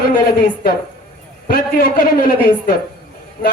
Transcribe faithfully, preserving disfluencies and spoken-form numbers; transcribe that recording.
నిలదీస్తారు, ప్రతి ఒక్కరు నిలదీస్తారు.